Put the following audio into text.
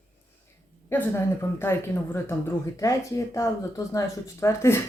Я вже навіть не пам'ятаю, який говорив там другий, третій етап, зато знаю, що четвертий.